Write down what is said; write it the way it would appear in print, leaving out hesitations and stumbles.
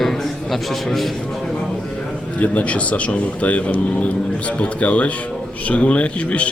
Na przyszłość. Jednak się z Saszą Luktajewem spotkałeś? Szczególny jakiś wyjście?